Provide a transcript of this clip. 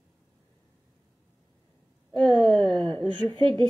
Je fais des